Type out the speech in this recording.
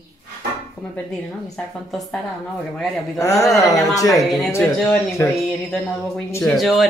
Come per dire, no? Mi sa quanto starà, no? Perché magari è abituato a vedere mia mamma che viene 2 giorni, poi ritorna dopo 15 giorni.